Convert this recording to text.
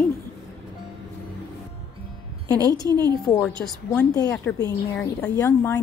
In 1884, just one day after being married, a young mine